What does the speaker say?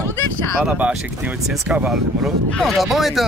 Fala baixo que tem 800 cavalos, demorou? Não, tá bom então.